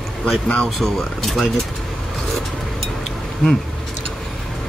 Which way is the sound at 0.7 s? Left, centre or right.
Centre.